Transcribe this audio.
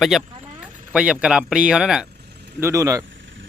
ไปเหยียบกระหล่ำปลีเขานั่นน่ะ ดูดูหน่อย